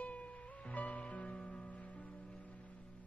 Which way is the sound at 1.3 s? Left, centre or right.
Left.